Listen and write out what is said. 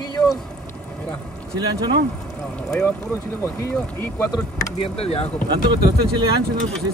Mira. ¿Chile ancho no? No, no va a llevar puro chile guajillo y 4 dientes de ajo. Tanto que te gusta el chile ancho, no le pusiste.